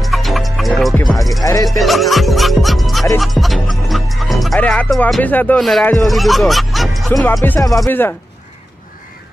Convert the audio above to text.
अरे रोके भागे। अरे अरे अरे आ तो वापिस आ, तो नाराज होगी तू तो। सुन वापिस आ, वापिस आ।